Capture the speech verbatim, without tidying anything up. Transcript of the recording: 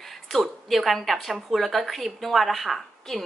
สูตรเดียวกันกับแชมพูแล้วก็ครีมนวดอะค่ะกลิ่น